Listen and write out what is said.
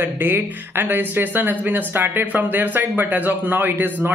The date and registration has been started from their side, but as of now it is not